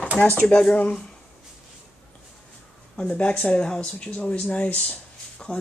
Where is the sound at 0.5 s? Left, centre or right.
Centre.